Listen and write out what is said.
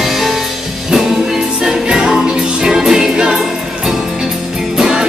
Who is that girl? Sumigaw.